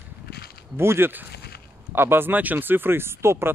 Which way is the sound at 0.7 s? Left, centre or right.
Right.